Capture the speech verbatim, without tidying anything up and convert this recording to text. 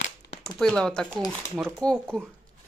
Купила отаку морковку.